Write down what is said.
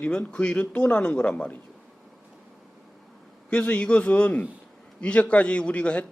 일이면 그 일은 또 나는 거란 말이죠. 그래서 이것은 이제까지 우리가 했던